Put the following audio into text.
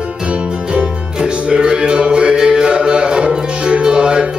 Kissed her in a way that I hoped she'd like.